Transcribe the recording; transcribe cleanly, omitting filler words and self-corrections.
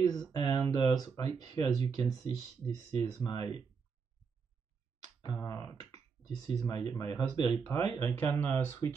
And so here, as you can see, this is my Raspberry Pi. I can switch.